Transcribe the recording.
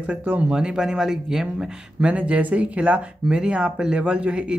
सकते हो मनी बनी वाली गेम में मैंने जैसे ही खेला मेरी यहाँ पे लेवल जो है।